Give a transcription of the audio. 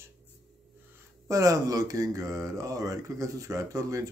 But I'm looking good. All right, click on subscribe. Totally enjoy.